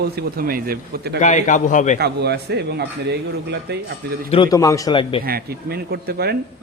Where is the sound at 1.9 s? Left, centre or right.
Right.